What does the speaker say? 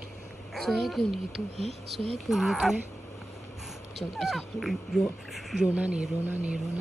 सोया क्यों नहीं तू है? सोया क्यों नहीं तू है? चल अच्छा, रोना नहीं, रोना नहीं, रोना।